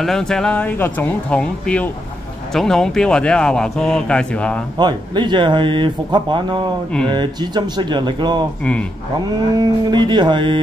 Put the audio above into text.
兩隻啦，呢個總統錶，總統錶或者阿華哥介紹下。係，呢隻係復刻版咯，指針式日曆咯。咁呢啲係。